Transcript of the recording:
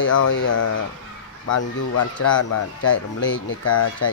ឲ្យបានយូរបានច្រើនបាទចែករំលែកនៃការចែក។